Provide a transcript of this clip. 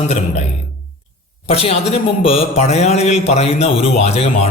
മാനസാന്തരമുണ്ടായി. പക്ഷെ അതിനു മുമ്പ് പടയാളികൾ പറയുന്ന ഒരു വാചകമാണ്.